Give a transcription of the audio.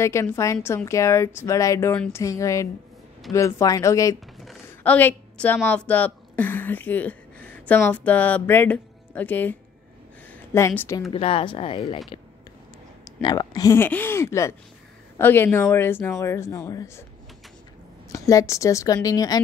I can find some carrots, but I don't think I will find. Okay, some of the bread. Okay, limestone grass. I like it. Never. Lol. Okay, no worries, no worries, no worries. Let's just continue. And